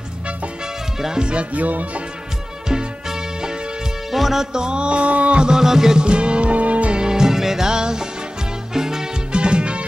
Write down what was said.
Gracias, Dios, por todo lo que tú me das.